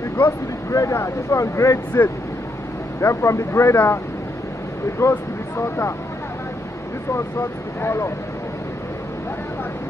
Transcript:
It goes to the grader. This one grades it. Then from the grader, it goes to the sorter. This one sorts the color.